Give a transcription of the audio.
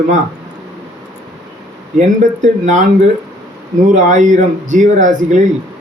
84 100,000 ஜீவராசிகளில்.